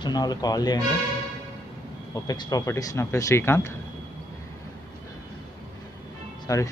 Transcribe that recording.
ఉన్న వాళ్ళు కాల్ చేయండి. ఒపెక్స్ ప్రాపర్టీస్, నా పేరు శ్రీకాంత్. సారీ.